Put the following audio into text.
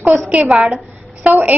कोसकेवाड, सौ.